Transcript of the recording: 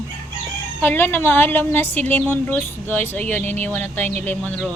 Hala na maalam na si Lemon Rose, guys. Ayun, iniwan na tayo ni Lemon Rose.